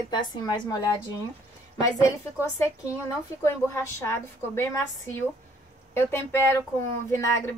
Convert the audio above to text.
Ele tá assim mais molhadinho, mas ele ficou sequinho, não ficou emborrachado, ficou bem macio. Eu tempero com vinagre.